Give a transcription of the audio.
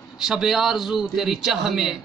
शब आरज़ू तेरी चाह में।